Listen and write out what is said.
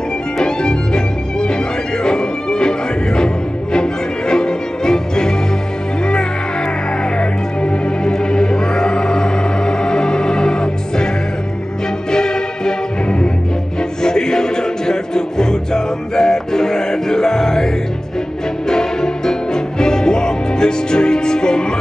Will drive you, will drive you, will drive you mad. Roxanne, you don't have to put on that red light. Walk the streets for